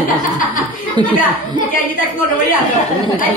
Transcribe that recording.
У тебя не так много вариантов.